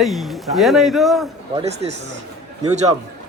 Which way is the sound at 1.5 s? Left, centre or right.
Centre.